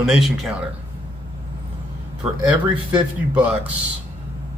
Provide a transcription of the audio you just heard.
Donation counter. For every $50.